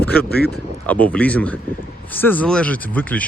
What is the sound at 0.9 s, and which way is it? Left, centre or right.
Speech, centre.